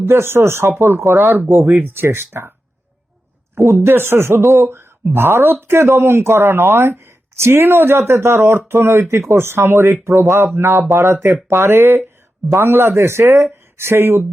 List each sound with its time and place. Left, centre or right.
0.0 s a man's voice: right
3.5 s a man's voice: right